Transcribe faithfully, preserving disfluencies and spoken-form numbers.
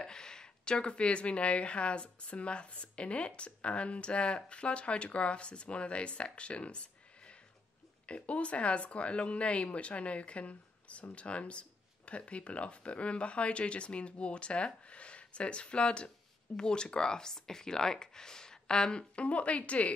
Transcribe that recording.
Geography, as we know, has some maths in it, and uh, flood hydrographs is one of those sections. It also has quite a long name, which I know can sometimes put people off, but remember, hydro just means water, so it's flood water graphs, if you like. Um, and what they do